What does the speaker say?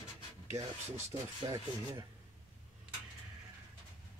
gaps and stuff back in here.